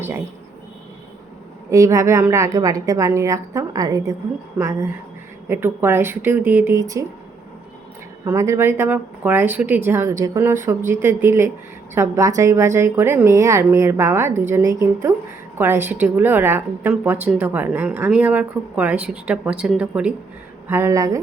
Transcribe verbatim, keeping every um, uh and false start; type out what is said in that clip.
যায়। এইভাবে আমরা আগে বাড়িতে বানিয়ে রাখতাম। আর এই দেখুন, একটু কড়াইশুঁটিও দিয়ে দিয়েছি। আমাদের বাড়িতে আবার কড়াইশুঁটি যা যে কোনো সবজিতে দিলে সব বাছাই বাছাই করে মেয়ে আর মেয়ের বাবা দুজনেই কিন্তু কড়াইশুঁটিগুলো ওরা একদম পছন্দ করে না। আমি আবার খুব কড়াইশুঁটিটা পছন্দ করি, ভালো লাগে।